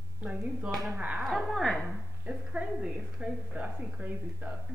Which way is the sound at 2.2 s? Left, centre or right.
Right.